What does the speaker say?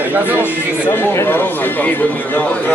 Оказалось, ровно.